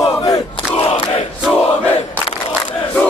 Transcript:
Suomi! Suomi!